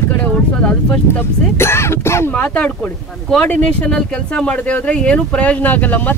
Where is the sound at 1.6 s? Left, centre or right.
Left.